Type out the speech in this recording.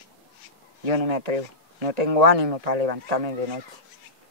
Yo no me atrevo, no tengo ánimo para levantarme de noche.